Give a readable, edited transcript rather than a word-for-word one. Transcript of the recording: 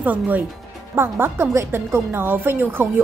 Vào người. Bàng Bác cầm gậy tấn công nó, vậy nhưng không hiệu.